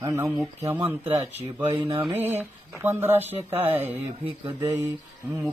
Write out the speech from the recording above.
अन मुख्यमंत्र्याची बहीण मी, 1500 काय भीक देई.